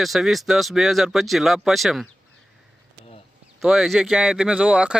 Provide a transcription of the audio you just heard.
26/10/2025 લાભ પાછમ. તો જે ક્યાંય તમે જુઓ આખા.